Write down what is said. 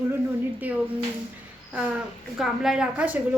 ননির গামলায় রাখা, সেগুলো।